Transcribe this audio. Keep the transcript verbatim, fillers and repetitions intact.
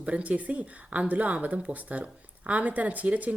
శుభ్రం చేసి అందులో ఆమదం పోస్తారు. ఆమె తన చీర చెంగు.